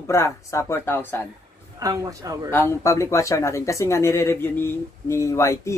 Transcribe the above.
Sobra sa 4,000. Ang watch hour. Ang public watch hour natin kasi nga nire-review ni YT.